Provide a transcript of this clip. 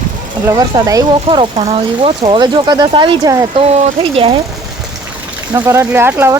એટલે વરસાદ આવ્યો ખરો, પણ હજી ઓછો. હવે જો કદાચ આવી જાય તો થઈ જાય, નકર એટલે આટલા.